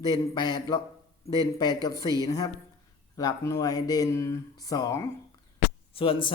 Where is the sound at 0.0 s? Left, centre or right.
Centre.